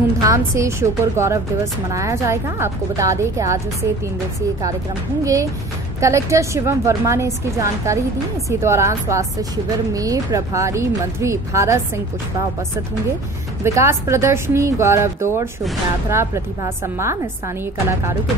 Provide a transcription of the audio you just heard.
धूमधाम से श्योपुर गौरव दिवस मनाया जाएगा। आपको बता दें कि आज से 3 दिवसीय कार्यक्रम होंगे। कलेक्टर शिवम वर्मा ने इसकी जानकारी दी। इसी दौरान स्वास्थ्य शिविर में प्रभारी मंत्री भारत सिंह कुशवाहा उपस्थित होंगे। विकास प्रदर्शनी, गौरव दौड़, शोभा यात्रा, प्रतिभा सम्मान, स्थानीय कलाकारों के